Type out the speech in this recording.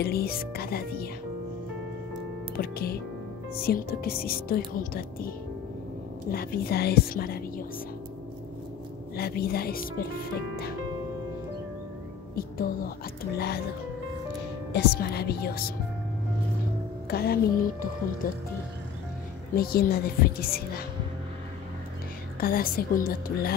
Feliz cada día, porque siento que si estoy junto a ti, la vida es maravillosa, la vida es perfecta y todo a tu lado es maravilloso. Cada minuto junto a ti me llena de felicidad. Cada segundo a tu lado.